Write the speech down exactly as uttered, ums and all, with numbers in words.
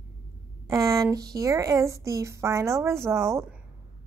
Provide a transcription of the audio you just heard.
And here is the final result.